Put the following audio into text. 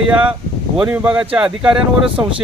या वन विभागाच्या अधिकाऱ्यांवरच संशय.